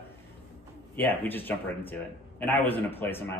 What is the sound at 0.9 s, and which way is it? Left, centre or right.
Speech, centre.